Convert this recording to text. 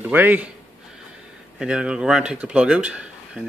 Away, and then I'm going to go around and take the plug out, and